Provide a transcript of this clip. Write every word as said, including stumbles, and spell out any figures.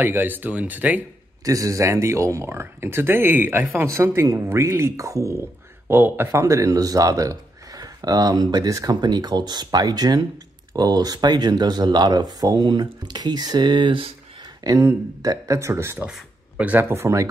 How you guys doing today? This is Andy Omar, and today I found something really cool. Well, I found it in Lazada um, by this company called Spigen. Well, Spigen does a lot of phone cases and that, that sort of stuff. For example, for my